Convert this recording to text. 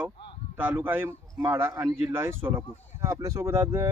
तालुका आहे माढा आणि जिल्हा आहे सोलापूर. आपल्यासोबत आज.